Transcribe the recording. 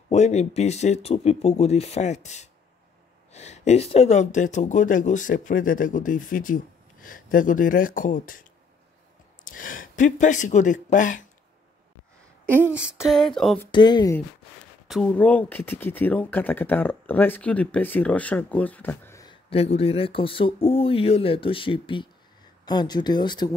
When e be say two people go dey fight, instead of them to go there go separate them, they go dey video, they go dey record. People person go dey kpai. Instead of them to run kitikiti, run katakata, rescue the person, rush am go hospital, they go dey record. So who Yul Edochie be and Judy Austin?